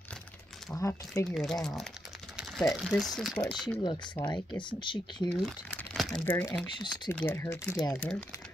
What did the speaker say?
I'll have to figure it out. But this is what she looks like. Isn't she cute? I'm very anxious to get her together.